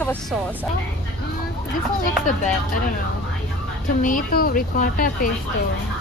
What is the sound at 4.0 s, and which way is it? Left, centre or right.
Speech, left.